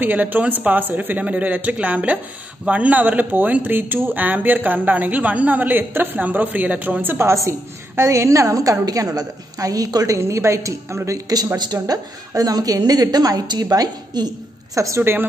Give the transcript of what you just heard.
Electrons pass ഒരു filament, ഒരു electric ലാമ്പിൽ 1 അവറിൽ 0.32 ampere current ആണെങ്കിൽ 1 അവറിൽ എത്ര number of free electrons pass ചെയ്യും? അതായത് എൻ ആണ് നമുക്ക് കണ്ടുപിടിക്കാനുള്ളത്. I equal to N E by T നമ്മളൊരു ഇക്വേഷൻ പഠിച്ചിട്ടുണ്ട്. അത് നമുക്ക് എൻ കിട്ടും, I T by E. Substitute ചെയ്യാൻ.